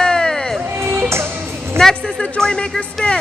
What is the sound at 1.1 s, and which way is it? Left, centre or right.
Music, right.